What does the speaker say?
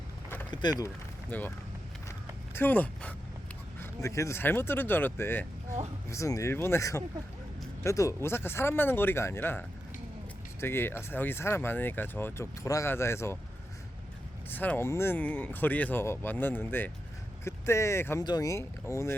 그때도 내가 태훈아. 근데 걔도 잘못 들은 줄 알았대. 무슨 일본에서 그래도 오사카 사람 많은 거리가 아니라 되게 아, 여기 사람 많으니까 저쪽 돌아가자 해서 사람 없는 거리에서 만났는데 그때 감정이 오늘.